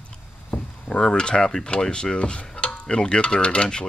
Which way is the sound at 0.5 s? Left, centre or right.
Centre.